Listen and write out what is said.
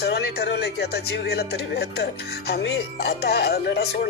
सर्वांनी ठरवले की आता जीव गेला तरी बेहतर, आम्ही आता लढा सोडणार.